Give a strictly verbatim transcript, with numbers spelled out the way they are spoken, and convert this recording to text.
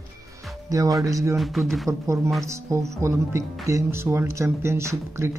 The award is given to the performers of Olympic Games, World Championship, Cricket.